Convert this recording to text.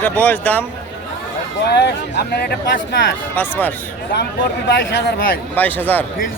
এটা বয়স, দাম? বয়স আপনার এটা 5 মাস। 5 মাস। দাম পড়বে 22,000 ভাই। 22,000।